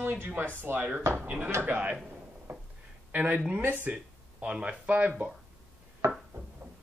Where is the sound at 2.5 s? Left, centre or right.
Right.